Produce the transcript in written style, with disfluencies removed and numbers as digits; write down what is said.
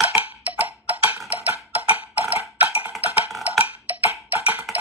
(no speech)